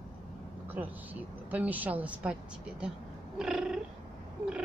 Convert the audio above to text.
Красиво. Помешала спать тебе, да?